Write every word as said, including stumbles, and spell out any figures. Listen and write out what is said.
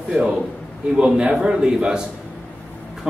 Filled. He will never leave us.